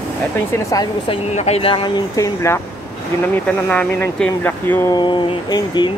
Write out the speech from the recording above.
Ito yung sinasabi ko sa inyo na kailangan yung chain block. Ginamitan na namin ng chain block yung engine.